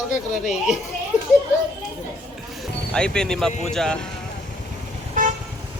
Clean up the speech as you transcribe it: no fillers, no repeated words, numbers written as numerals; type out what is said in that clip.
అయిపోయింది మా పూజ.